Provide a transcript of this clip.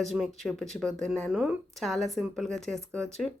మీకు చూపించబోతున్నాను. చాలా సింపుల్గా చేసుకోవచ్చు.